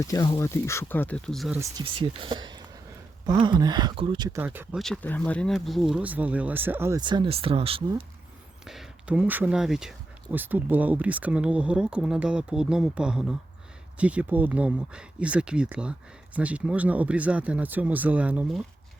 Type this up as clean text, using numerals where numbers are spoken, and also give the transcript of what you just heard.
Затягувати і шукати тут зараз ті всі пагони. Коротше так, бачите, Маріне Блу розвалилася, але це не страшно, тому що навіть ось тут була обрізка минулого року, вона дала по одному пагону. Тільки по одному. І заквітла. Значить, можна обрізати на цьому зеленому.